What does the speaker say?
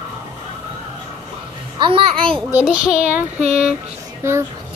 I might did hair.